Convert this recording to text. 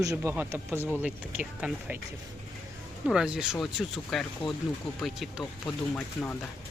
Дуже багато дозволить таких конфетів. Ну, разве що оцю цукерку одну купити, і то подумати треба.